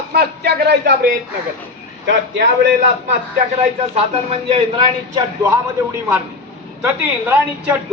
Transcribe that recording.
आत्महत्या करायचा प्रयत्न करते. तर त्यावेळेला आत्महत्या करायचं साधन म्हणजे इंद्राणीच्या डोहामध्ये उडी मारणे. तर ती इंद्राणीच्या.